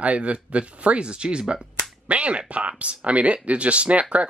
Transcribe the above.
The phrase is cheesy, but man, it pops. I mean, it just snap, crackle,